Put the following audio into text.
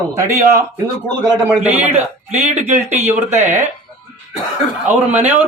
ತಡಿಯೋ. ಇನ್ನು ಕುಡಿದು ಗಲಾಟೆ ಮಾಡಿದ್ದಾರೆ. Plead guilty ಇವ್ರದ್ದೇ. ಅವ್ರ ಮನೆಯವ್ರು.